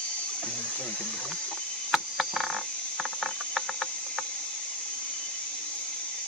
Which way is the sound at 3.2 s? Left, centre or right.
Centre.